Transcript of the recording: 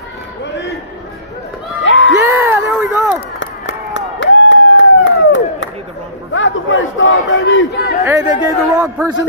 Yeah, there we go. Not the brainstorm, baby. Hey, they gave the wrong person.